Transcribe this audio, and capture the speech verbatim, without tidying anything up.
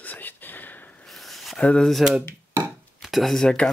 Das ist echt. Also das ist ja, das ist ja ganz.